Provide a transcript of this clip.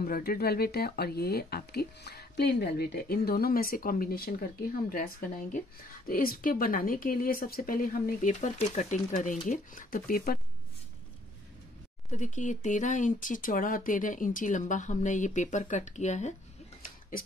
Embroidered velvet है और ये आपकी प्लेन वेलवेट है। इन दोनों में से कॉम्बिनेशन करके हम ड्रेस बनाएंगे। तो इसके बनाने के लिए सबसे पहले हमने पेपर पे कटिंग करेंगे। तो देखिए ये 13 इंची चौड़ा 13 इंची लंबा हमने ये पेपर कट किया है। इस